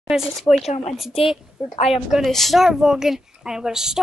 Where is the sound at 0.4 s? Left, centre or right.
Centre.